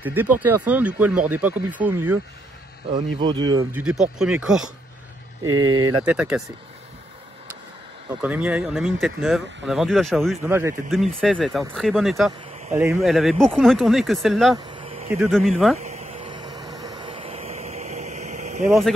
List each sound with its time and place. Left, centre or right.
0.0 s speech: centre
3.8 s speech: centre
5.4 s speech: right
6.0 s speech: centre
8.2 s speech: centre
12.3 s a sound: centre
12.7 s speech: centre
14.6 s a sound: centre
15.1 s speech: centre
15.8 s vehicle: right
18.7 s speech: centre